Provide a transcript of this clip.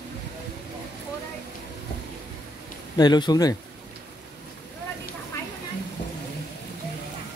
Đây lối xuống đây.